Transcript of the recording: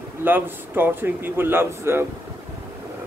Loves torturing people, loves.